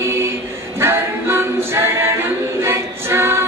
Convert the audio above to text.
धर्मं शरणं गच्छामि।